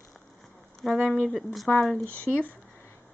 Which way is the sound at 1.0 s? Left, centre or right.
Centre.